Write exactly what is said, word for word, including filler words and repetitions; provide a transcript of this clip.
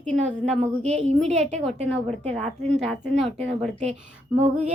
ತಿನ್ನೋದ್ರಿಂದ ಮಗುಗೆ ಇಮಿಡಿಯೇಟಾಗಿ ಹೊಟ್ಟೆ ನೋವು ಬರುತ್ತೆ. ರಾತ್ರಿಯಿಂದ ರಾತ್ರಿನೇ ಹೊಟ್ಟೆ ನೋವು ಬರುತ್ತೆ ಮಗುಗೆ.